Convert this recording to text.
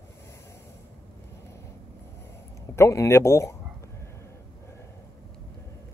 Don't nibble.